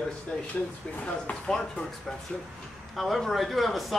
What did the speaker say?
Stations because it's far too expensive. However, I do have a